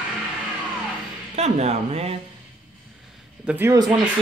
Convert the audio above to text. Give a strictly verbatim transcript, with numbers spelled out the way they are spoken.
Come now, man. The viewers want to see.